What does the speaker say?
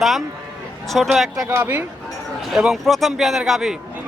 দাম। ছোট একটা গাভী এবং প্রথম বিয়ানের গাভী।